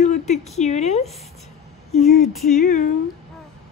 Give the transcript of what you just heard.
You look the cutest. You do.